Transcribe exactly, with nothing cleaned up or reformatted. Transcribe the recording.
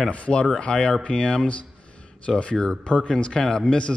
Kind of flutter at high R P Ms. So if your Perkins kind of misses